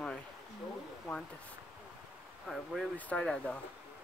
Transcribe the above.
Alright, want this. Alright, where do we start at though?